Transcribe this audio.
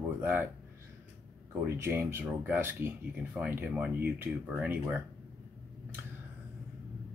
About that, go to James Roguski. You can find him on YouTube or anywhere.